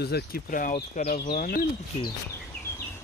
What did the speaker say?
Aqui para autocaravana.